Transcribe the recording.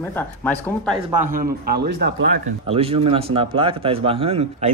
Mas como tá esbarrando a luz da placa, a luz de iluminação da placa tá esbarrando, aí